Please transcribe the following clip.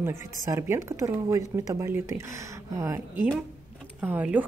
Фитосорбент, который выводит метаболиты, и легкий.